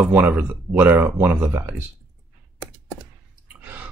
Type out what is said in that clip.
of one of the values.